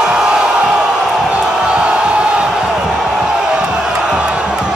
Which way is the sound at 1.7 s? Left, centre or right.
Centre.